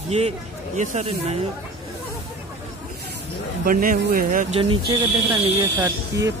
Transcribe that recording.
ये सारे नए बने हुए हैं। जो नीचे का देख रहे हैं ना, ये सारे ये।